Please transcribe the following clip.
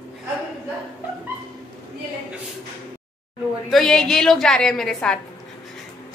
तो ये लोग जा रहे हैं मेरे साथ।